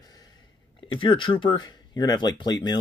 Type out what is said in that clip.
If you're a trooper, you're going to have like plate mail.